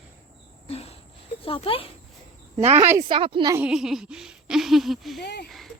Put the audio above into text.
साप आहे? नाही, साप नाही. दे.